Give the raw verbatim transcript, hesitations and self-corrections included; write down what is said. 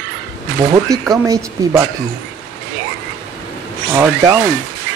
बहुत ही कम एचपी बाकी है और डाउन।